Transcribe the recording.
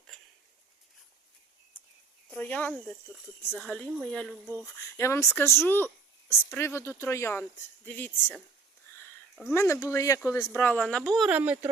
Троянди, тут взагалі моя любов. Я вам скажу з приводу троянд. Дивіться. В мене були, я колись брала наборами.